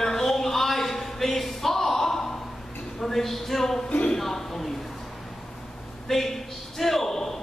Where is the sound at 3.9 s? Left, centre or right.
Left.